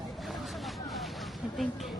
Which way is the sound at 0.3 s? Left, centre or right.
Centre.